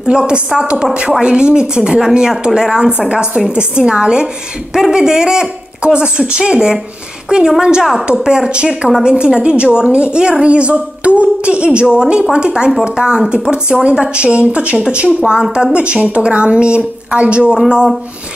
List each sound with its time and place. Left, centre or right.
0.0 s a woman's voice: centre